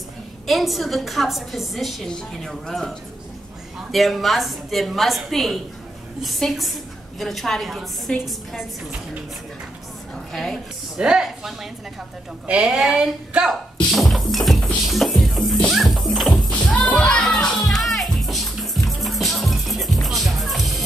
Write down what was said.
Into the cups positioned in a row. There must be six. You're gonna try to get six pencils in these cups, okay? Set. If one lands in a cup, though, don't go. And go.